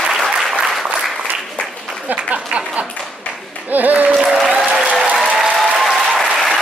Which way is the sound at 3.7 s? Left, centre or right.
Right.